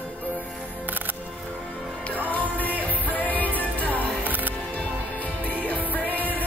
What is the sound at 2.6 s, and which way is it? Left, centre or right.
Music, left.